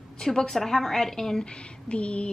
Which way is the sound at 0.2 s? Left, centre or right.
Centre.